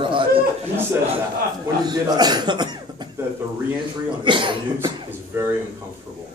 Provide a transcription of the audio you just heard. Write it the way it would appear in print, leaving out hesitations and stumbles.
He said that when you get on that the re-entry on a Soyuz is very uncomfortable.